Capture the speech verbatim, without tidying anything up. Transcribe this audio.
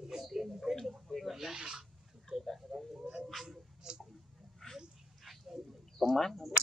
ប្រហែល។